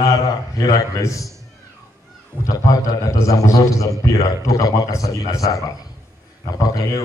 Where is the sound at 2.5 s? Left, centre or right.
Left.